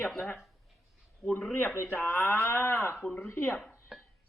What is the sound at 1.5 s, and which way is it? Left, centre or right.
Speech, left.